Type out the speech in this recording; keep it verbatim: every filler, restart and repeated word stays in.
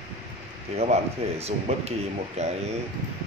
Thì các bạn có thể dùng bất kỳ một cái.